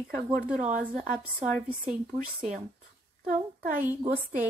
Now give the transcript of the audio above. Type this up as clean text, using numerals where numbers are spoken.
Fica gordurosa, absorve 100%. Então, tá aí, gostei.